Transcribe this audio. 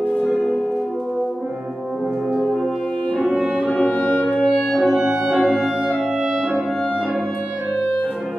(no speech)